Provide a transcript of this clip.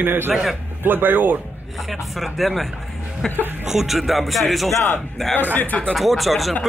Lekker. Vlak bij je oor. Getverdemme. Goed, dames en heren. Is ons... Nee, maar dat hoort zo. Dat is een